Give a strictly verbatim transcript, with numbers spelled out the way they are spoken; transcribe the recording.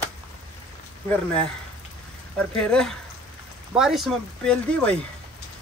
घर ने। और फिर बारिश में पेल दी भाई।